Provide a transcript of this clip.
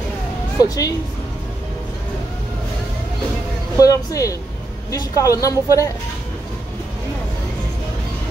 For cheese? But I'm saying, did you call a number for that? No.